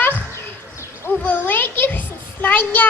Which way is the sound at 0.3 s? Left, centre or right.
Left.